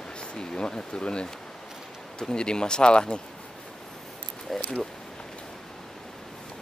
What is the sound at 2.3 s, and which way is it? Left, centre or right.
Speech, left.